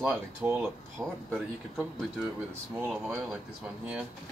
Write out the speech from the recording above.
Slightly taller pot, but you could probably do it with a smaller Hoya like this one here.